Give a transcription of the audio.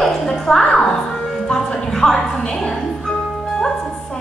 To the clouds, if that's what your heart commands. What's it say?